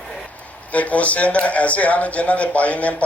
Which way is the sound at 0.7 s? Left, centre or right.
Left.